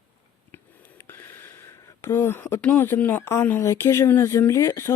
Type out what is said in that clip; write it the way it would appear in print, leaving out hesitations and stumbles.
Про одного земного ангела, який жив на землі.